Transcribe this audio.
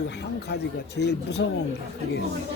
한 가지가 제일 무서운 게 그게.